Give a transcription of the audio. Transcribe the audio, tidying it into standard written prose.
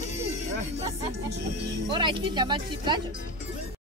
Alright, sidla ama-chips kanje.